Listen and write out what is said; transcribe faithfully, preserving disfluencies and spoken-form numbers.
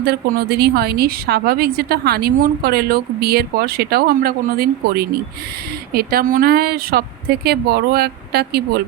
কোনো দিনই হয়নি। স্বাভাবিক যেটা হানিমুন করে লোক বিয়ের পর, সেটাও আমরা কোনো দিন করিনি। এটা মনে হয় সব থেকে বড় একটা, কি বলবো।